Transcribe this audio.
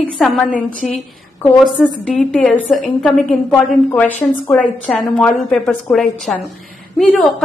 సంబంధించి courses details, ఇంకా మీకు ఇంపార్టెంట్ క్వశ్చన్స్ కూడా ఇచ్చాను, మోడల్ పేపర్స్ కూడా ఇచ్చాను. మీరు.